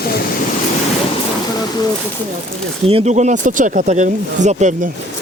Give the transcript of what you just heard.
Temperaturę otoczenia powietrza. I niedługo nas to czeka, tak jak zapewne.